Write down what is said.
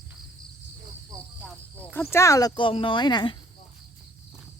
ข้าวเจ้าละกองน้อยนะ